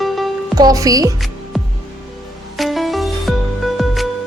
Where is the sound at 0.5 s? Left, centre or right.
Centre.